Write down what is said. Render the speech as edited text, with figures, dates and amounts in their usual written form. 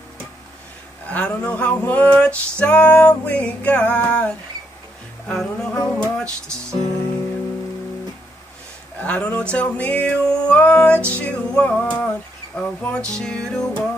I don't know how much time we got. I don't know how much to say. I don't know, tell me what you want. I want you to want.